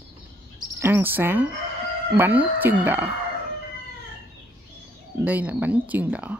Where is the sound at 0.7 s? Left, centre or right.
Centre.